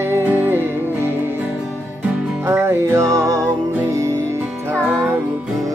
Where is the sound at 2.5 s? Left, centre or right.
Right.